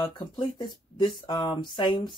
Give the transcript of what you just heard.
Complete this same